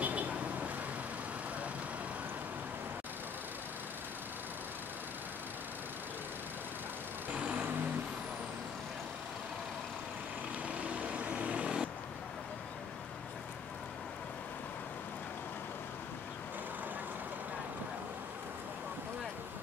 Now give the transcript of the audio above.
(no speech)